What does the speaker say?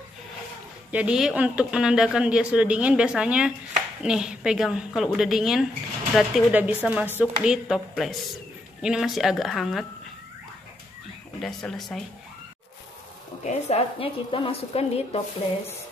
Jadi untuk menandakan dia sudah dingin, biasanya nih pegang, kalau udah dingin berarti udah bisa masuk di toples. Ini masih agak hangat. Udah selesai. Oke, saatnya kita masukkan di toples.